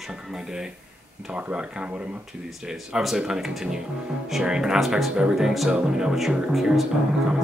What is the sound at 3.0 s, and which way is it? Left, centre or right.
Speech, centre.